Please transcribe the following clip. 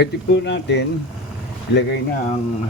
Pwede po natin ilagay na ang